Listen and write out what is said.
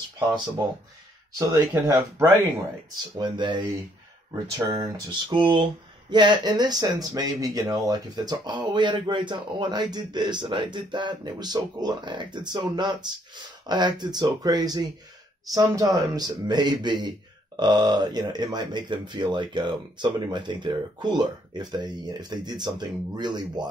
Possible so they can have bragging rights when they return to school. Yeah, in this sense, maybe, like if it's, oh, we had a great time, oh, and I did this, and I did that, and it was so cool, and I acted so nuts, I acted so crazy. Sometimes maybe, it might make them feel like somebody might think they're cooler if they did something really wild.